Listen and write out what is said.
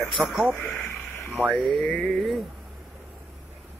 Tha khawp mai.